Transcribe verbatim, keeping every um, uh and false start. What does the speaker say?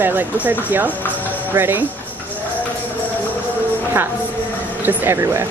Like, look over here. Ready? Cats just everywhere.